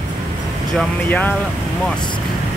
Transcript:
Jamial Mosque.